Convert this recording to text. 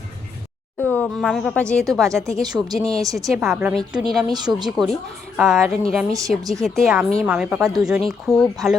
তো মামি পাপা যেহেতু বাজার থেকে সবজি নিয়ে এসেছে, ভাবলাম একটু নিরামিষ সবজি করি। আর নিরামিষ সবজি খেতে আমি মামি পাপা দুজনেই খুব ভালো।